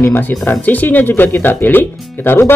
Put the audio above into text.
Animasi transisinya juga kita pilih, kita rubah.